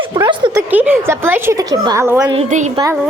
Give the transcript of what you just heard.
Просто такі за плечі такі балонди, балонди.